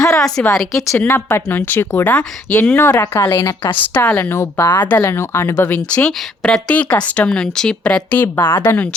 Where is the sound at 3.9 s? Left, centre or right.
Left.